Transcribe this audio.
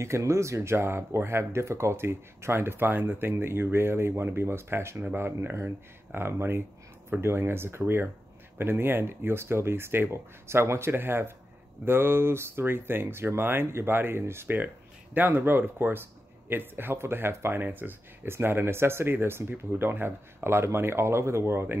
You can lose your job or have difficulty trying to find the thing that you really want to be most passionate about and earn money for doing as a career. But in the end, you'll still be stable. So I want you to have those three things: your mind, your body, and your spirit. Down the road, of course, it's helpful to have finances. It's not a necessity. There's some people who don't have a lot of money all over the world. And